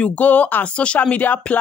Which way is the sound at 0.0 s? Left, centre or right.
Left.